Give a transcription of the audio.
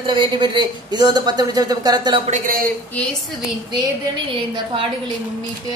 வேண்டும் என்று இது வந்து 10 மணி கரத்தில் ஒப்படைக்கிறேன். இயேசுவின் வேதனை நிறைந்த பாடுகளை முன்னிட்டு.